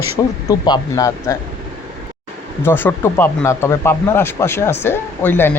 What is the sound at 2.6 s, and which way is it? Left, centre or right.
Speech, centre.